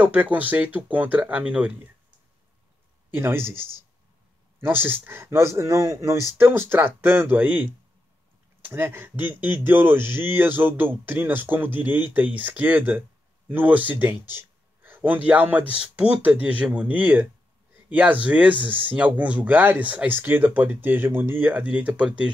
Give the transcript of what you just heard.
O preconceito contra a minoria. E não existe. Nós não estamos tratando aí, né, de ideologias ou doutrinas como direita e esquerda no Ocidente, onde há uma disputa de hegemonia e às vezes, em alguns lugares, a esquerda pode ter hegemonia, a direita pode ter.